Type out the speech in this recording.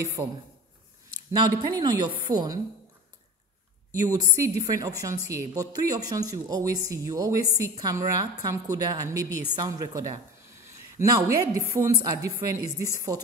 Waveform. Now, depending on your phone, you would see different options here, but three options you always see. You always see camera, camcorder, and maybe a sound recorder. Now, where the phones are different is this fourth.